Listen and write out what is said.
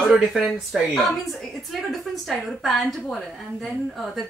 ഒരു different style. Means it's like a different style, ഒരു pant പോലെ. And then.